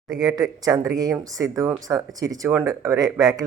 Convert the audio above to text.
അത് കേട്ട് ചന്ദ്രികയും സിദ്ധുവും ചിരിച്ചുകൊണ്ട് അവരെ ബാക്കിൽ.